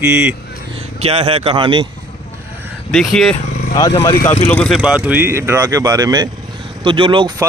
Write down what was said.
कि क्या है कहानी। देखिए, आज हमारी काफ़ी लोगों से बात हुई ड्रा के बारे में, तो जो लोग।